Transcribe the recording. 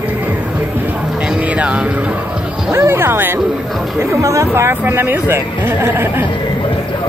I need, where are we going? If it wasn't far from the music.